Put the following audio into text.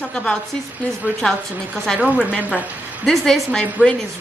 Talk about it, please reach out to me because I don't remember. These days my brain is